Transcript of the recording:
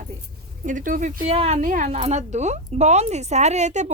ఇది 250 అని అనద్దు, బాగుంది శారీ అయితే.